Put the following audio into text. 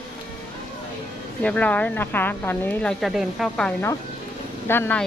เรียบร้อยนะคะ ตอนนี้เราจะเดินเข้าไปเนาะ ด้านใน